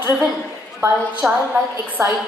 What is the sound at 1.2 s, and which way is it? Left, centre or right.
Speech, centre.